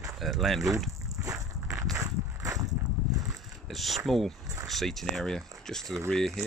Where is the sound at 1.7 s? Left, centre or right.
Right.